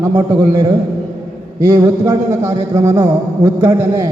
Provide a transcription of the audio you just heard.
ನಮ್ಮೊಟ್ಟುಗುಲ್ಲೇರು. ಈ ಉದ್ಘಾಟನಾ ಕಾರ್ಯಕ್ರಮನು ಉದ್ಘಾಟನೆ.